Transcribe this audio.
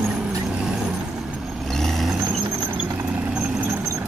(no speech)